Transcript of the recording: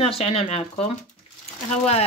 رجعنا معكم. هو.